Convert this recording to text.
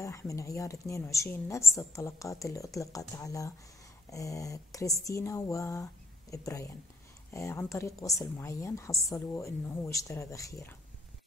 من عيار 22، نفس الطلقات اللي أطلقت على كريستينا وبراين. عن طريق وصل معين حصلوا إنه هو اشترى ذخيرة.